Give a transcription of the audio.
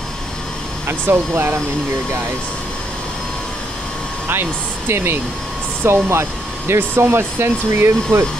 I'm so glad I'm in here, guys. I'm stimming so much. There's so much sensory input.